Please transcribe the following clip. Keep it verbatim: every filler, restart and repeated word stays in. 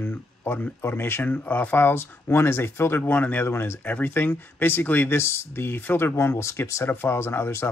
autom- automation uh, files. One is a filtered one and the other one is everything. Basically, this the filtered one will skip setup files and other stuff.